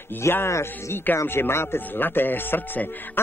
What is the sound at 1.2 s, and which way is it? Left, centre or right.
Speech, left.